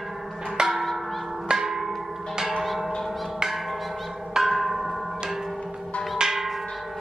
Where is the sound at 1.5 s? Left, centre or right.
Centre.